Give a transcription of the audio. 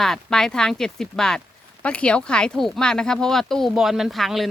าท ปลายทาง 70 บาทป้าเขียวขายถูกมากนะคะ เพราะว่าตู้บอลมันพังเลย